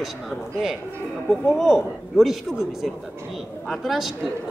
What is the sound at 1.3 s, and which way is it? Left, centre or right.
A man's voice, centre.